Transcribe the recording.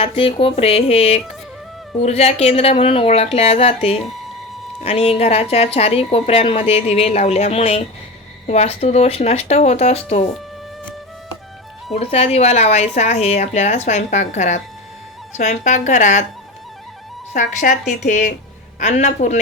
घरातले कोपरे हे एक ऊर्जा केंद्र म्हणून ओळखल्या जाते आणि घराच्या चारी कोपऱ्यांमध्ये दिवे लावल्यामुळे वास्तुदोष नष्ट होत असतो. पुढचा दिवा लावायचा आहे आपल्याला स्वयंपाकघरात. स्वयंपाकघरात साक्षात तिथे अन्नपूर्णे.